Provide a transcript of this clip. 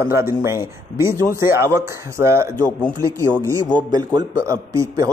15 दिन में। 20 जून से आवक जो मूंगफली की होगी वो बिल्कुल पीक पे हो।